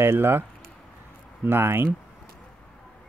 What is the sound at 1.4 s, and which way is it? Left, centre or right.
Speech, right.